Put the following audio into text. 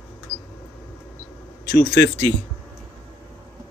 250.